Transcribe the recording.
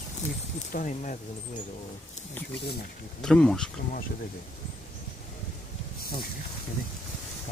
Puttana in mezzo, quello. Tre mosche. Tre mosche, vedi. Vedi?